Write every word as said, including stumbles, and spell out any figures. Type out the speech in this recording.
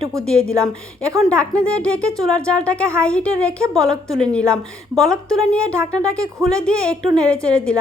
দিয়ে দিলাম। এখন ঢাকনা দিয়ে ঢেকে চুলার জালটাকে হাই হিটে রেখে বলক তুলে নিলাম। বলক তুলে নিয়ে ঢাকনাটাকে খুলে দিয়ে একটু নেড়ে চেড়ে দিলাম।